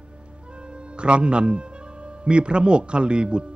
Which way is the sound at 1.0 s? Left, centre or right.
Right.